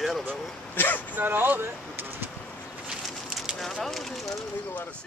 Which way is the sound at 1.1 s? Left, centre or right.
Right.